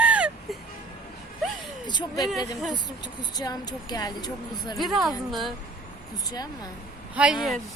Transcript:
Çok bekledim. Kusacağım çok geldi. Çok kusarım. Biraz mı? Kusacağım mı? Hayır.